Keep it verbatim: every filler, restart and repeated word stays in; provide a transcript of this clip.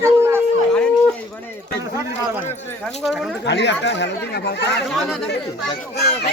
খালি একটা হ্যালোজিন।